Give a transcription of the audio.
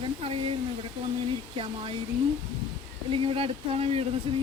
ഞാൻ പറയായിരുന്നു ഇവിടെയൊക്കെ വന്നിങ്ങനെ ഇരിക്കാമായിരുന്നു, അല്ലെങ്കിൽ ഇവിടെ അടുത്താണ് വീടെന്ന് വെച്ചിട്ടുണ്ടെങ്കിൽ.